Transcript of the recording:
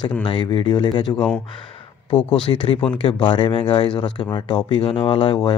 एक नई वीडियो लेकर चुका हूँ पोको C3 phone के बारे में गाइस। और आज का अपना टॉपिक होने वाला है वो है।